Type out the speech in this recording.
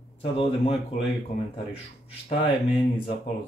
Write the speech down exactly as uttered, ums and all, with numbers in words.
Sad ovde moje kolege komentarišu. Šta je meni zapalo?